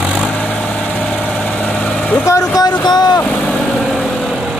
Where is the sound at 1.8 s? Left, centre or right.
Left.